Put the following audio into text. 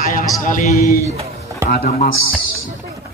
Sayang sekali ada Mas.